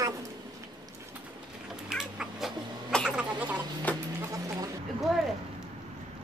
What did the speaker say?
Igore.